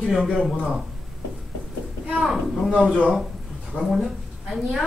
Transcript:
연결하면 뭐 나와? 평. 평 나오죠? 다 까먹었냐? 아니요.